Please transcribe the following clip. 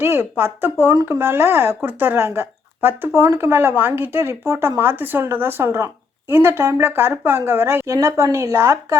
10 பவுனுக்கு மேலே கொடுத்துட்றாங்க. 10 பவுனுக்கு மேலே வாங்கிட்டு ரிப்போர்ட்டை மாற்றி சொல்கிறதா சொல்கிறான். இந்த டைமில் கருப்பு அங்கே வர என்ன பண்ணி லேப்க்கு.